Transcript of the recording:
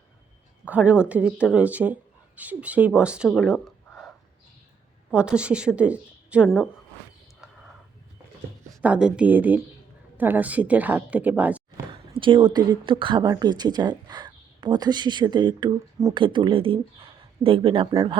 ঘরে অতিরিক্ত রয়েছে সেই বস্ত্রগুলো পথশিশুদের জন্য তাদের দিয়ে দিন, তারা শীতের হাত থেকে বাঁচবে। যে অতিরিক্ত খাবার বেঁচে যায় পথশিশুদের একটু মুখে তুলে দিন, দেখবেন আপনার।